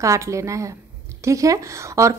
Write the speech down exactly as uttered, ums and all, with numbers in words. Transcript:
काट लेना है, ठीक है। और।